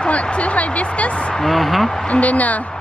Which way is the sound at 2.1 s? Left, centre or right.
Left.